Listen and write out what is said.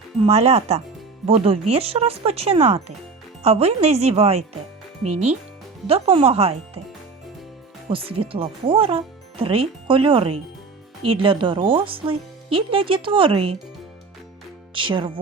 Малята, буду вірш розпочинати, а ви не зівайте, мені допомагайте. У світлофора три кольори: і для дорослих, і для дітвори.